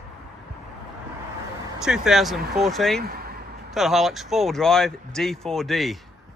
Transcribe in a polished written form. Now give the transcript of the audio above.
2014 Toyota Hilux 4-wheel drive D4D.